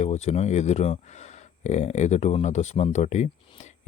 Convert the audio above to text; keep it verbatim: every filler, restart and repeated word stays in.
వచ్చును ఎదురు ఎదుట ఉన్న దుష్మన్ తోటి.